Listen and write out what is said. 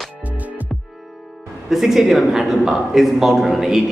The 680mm handlebar is mounted on an 80